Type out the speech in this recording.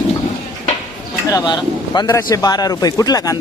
15-12. 1512 रुपये. कुठला कांदा?